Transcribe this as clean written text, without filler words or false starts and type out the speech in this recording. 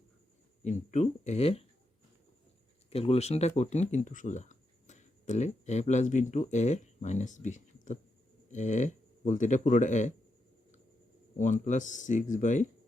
into a। ক্যালকুলেশনটা কঠিন কিন্তু সোজা। তাহলে a plus b into a minus b, অর্থাৎ এ বলতে এটা পুরোটা a, one plus six by।